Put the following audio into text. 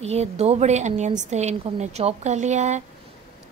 ये दो बड़े अनियंस थे, इनको हमने चॉप कर लिया है।